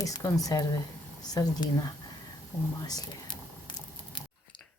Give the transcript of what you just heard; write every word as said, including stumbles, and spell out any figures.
Із консерви сардіна у маслі.